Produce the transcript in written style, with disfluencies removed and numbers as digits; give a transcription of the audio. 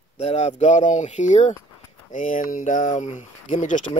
that I've got on here. And give me just a minute.